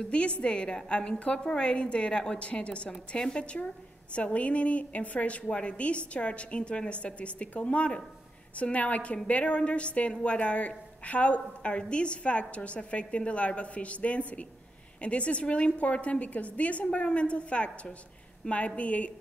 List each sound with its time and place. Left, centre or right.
0.0 s a woman's voice: left